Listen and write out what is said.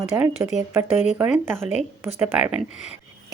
মজার, যদি একবার তৈরি করেন তাহলে বুঝতে পারবেন।